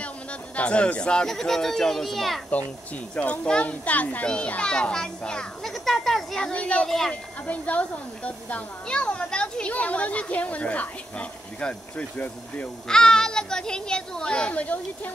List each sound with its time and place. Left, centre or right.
0.6 s speech: left; by 2.4 s centre
3.2 s a child's voice: centre
5.7 s speech: centre
6.5 s a child's voice: left